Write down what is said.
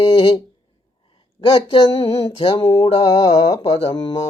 గచ్చంత్యమూఢా పదం.